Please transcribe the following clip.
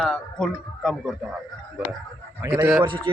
खोल काम करतो हा. आणि ह्याला एक वर्षाची.